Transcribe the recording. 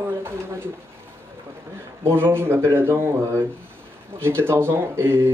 À la radio. Bonjour, je m'appelle Adam, j'ai 14 ans et